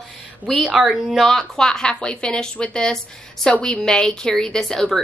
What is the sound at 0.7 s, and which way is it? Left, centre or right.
Speech, centre.